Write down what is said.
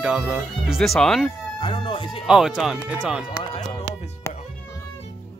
Davla. Is this on? I don't know. Is it? Oh, it's on. It's on. I don't know if it's quite on.